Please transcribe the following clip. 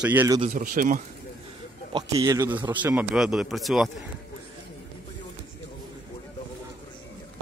Є люди з грошима. Поки є люди з грошима, бювет буде працювати.